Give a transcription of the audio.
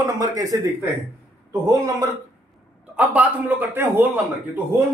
Number कैसे दिखते हैं। तो होल नंबर, तो अब बात हम लोग करते हैं होल नंबर की। तो होल